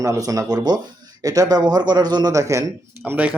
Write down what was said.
আলোচনা করব। এটা ব্যবহার করার জন্য দেখেন আমরা এখানে।